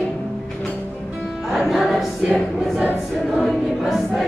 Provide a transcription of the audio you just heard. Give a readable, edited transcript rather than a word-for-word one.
Одна на всех мы за ценой не постоим.